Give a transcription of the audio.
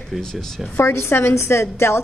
Trapezius, yeah. 47 is the